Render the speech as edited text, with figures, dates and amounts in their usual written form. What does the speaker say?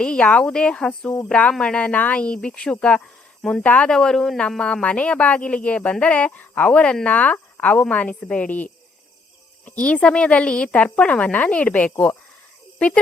ಯಾವುದೇ ಹಸು, ಬ್ರಾಹ್ಮಣ, ನಾಯಿ, ಭಿಕ್ಷುಕ ಮುಂತಾದವರು ನಮ್ಮ ಮನೆಯ ಬಾಗಿಲಿಗೆ ಬಂದರೆ ಅವರನ್ನ ಅವಮಾನಿಸಬೇಡಿ. ಈ ಸಮಯದಲ್ಲಿ ತರ್ಪಣವನ್ನ ನೀಡಬೇಕು.